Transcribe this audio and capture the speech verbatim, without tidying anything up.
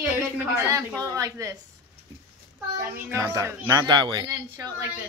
And then pull it like this. Not that. Not that way. And then show it like this.